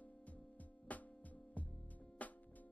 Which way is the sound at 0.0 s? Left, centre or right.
Left.